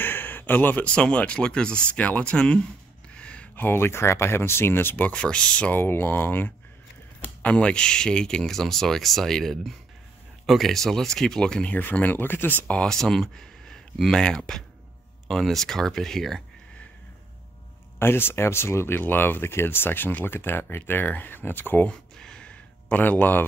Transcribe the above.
I love it so much. Look, there's a skeleton. Holy crap, I haven't seen this book for so long. I'm like shaking because I'm so excited. Okay, so let's keep looking here for a minute. Look at this awesome map on this carpet here. I just absolutely love the kids sections. Look at that right there. That's cool. But I love